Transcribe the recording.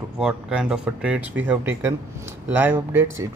what kind of trades we have taken. Live updates, it